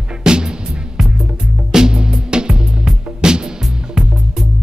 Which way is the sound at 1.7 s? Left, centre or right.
Centre.